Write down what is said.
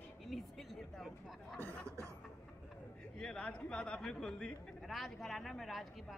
इन्हीं से लेता हूँ। ये राज की बात आपने खोल दी। राजघराना में राज की बात।